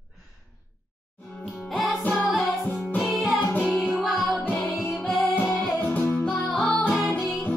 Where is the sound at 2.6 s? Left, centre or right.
Left.